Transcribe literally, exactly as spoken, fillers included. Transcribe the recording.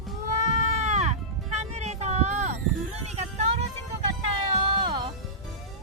우와, 하늘에서 구름이가 떨어진 것 같아요.